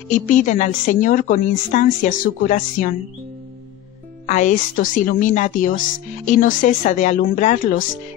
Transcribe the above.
Y piden al Señor con instancia su curación. A estos ilumina Dios y no cesa de alumbrarlos.